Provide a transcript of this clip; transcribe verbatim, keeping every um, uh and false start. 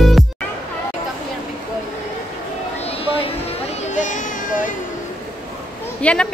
Come here, big boy. Big boy, what did you get, big boy? Yan ang.